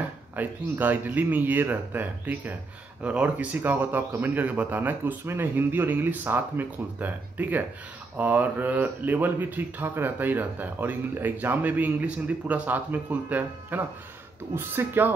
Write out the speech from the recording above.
I think Guidely में ये रहता है, ठीक है। अगर और किसी का होगा तो आप कमेंट करके बताना कि उसमें ना हिंदी और इंग्लिश साथ में खुलता है, ठीक है। और लेवल भी ठीक ठाक रहता ही रहता है, और एग्जाम में भी इंग्लिश हिंदी पूरा साथ में खुलता है ना। तो उससे क्या